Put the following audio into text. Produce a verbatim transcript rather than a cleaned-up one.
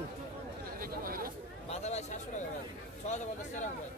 বাজার ভাই সাতশো টাকা ভাই, ছশো পঞ্চাশ টাকা ভাই।